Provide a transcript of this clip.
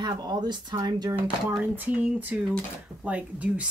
I have all this time during quarantine to like do